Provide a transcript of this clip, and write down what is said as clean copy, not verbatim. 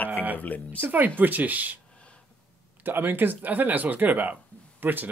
Hacking of limbs. It's a very British. I mean, because I think that's what's good about Britain.